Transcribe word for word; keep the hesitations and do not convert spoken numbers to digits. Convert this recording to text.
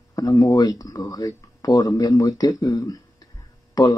អានោះមួយ។ ហើយព័ត៌មានមួយទៀតគឺពល